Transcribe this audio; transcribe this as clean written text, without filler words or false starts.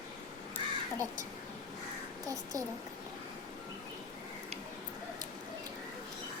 ഇവിടെ ടേസ്റ്റ് ചെയ്ത് നോക്കാം.